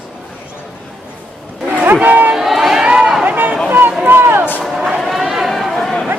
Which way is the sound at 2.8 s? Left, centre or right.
Centre.